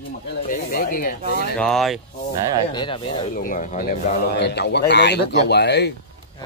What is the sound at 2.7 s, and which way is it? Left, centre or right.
Speech, centre.